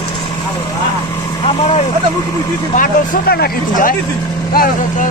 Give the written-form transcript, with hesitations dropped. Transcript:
আমার পাগল সোটা নাকি তুই?